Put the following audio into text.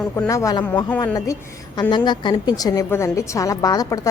అనుకున్నా వాళ్ళ మొహం అన్నది అందంగా కనిపించనివ్వదండి. చాలా బాధపడతారు.